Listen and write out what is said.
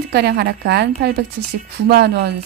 가량 하락한 879만 원.